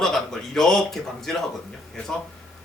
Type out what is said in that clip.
돌아가는 걸 이렇게 방지를 하거든요. 그래서.